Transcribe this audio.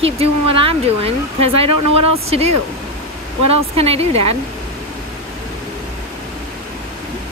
Keep doing what I'm doing because I don't know what else to do. What else can I do, Dad?